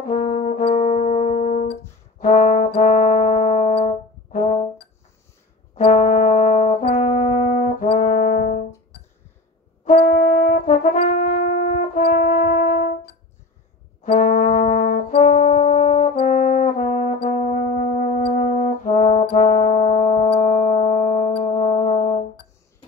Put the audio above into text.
(no speech)